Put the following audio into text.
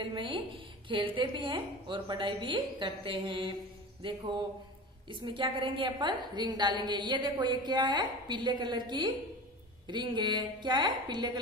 में ही खेलते भी हैं और पढ़ाई भी करते हैं। देखो इसमें क्या करेंगे अपन, रिंग डालेंगे। ये देखो ये क्या है, पीले कलर की रिंग है। क्या है, पीले।